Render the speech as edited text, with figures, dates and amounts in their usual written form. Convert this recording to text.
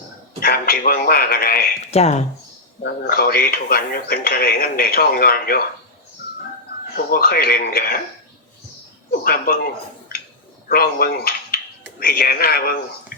ตามที่เบิ่งมาก็ได้ จ้า มันเขาดีทุกอันอยู่ เป็นจะได้เงินได้ทองย้อนอยู่ ผู้บ่เคยเล่นก็มาเบิ่ง ลองเบิ่ง พิจารณาเบิ่ง